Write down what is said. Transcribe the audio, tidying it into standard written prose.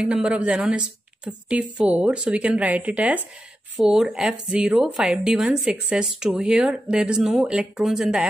Number of xenon is 54, so we can write it as 4f0 5d1 6s2. Here there is no electrons in the